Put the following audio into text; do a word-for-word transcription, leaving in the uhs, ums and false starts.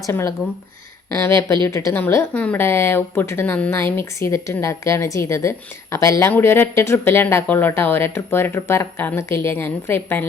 പച്ചമുളകും വേപ്പലയും ഇട്ടിട്ട് നമ്മൾ നമ്മുടെ ഉപ്പിട്ടിട്ട് നന്നായി മിക്സ് ചെയ്തിട്ട് ഉണ്ടാക്കുകയാണ് ചെയ്തത്. അപ്പോൾ എല്ലാം കൂടി ഒരൊറ്റ ട്രിപ്പിലേ ഉണ്ടാക്കുള്ളൂ കേട്ടോ. ഓരോ ട്രിപ്പ് ഓരോ ട്രിപ്പ് ഇറക്കാൻ നിൽക്കില്ല. ഞാൻ ഫ്രൈ പാനിൽ.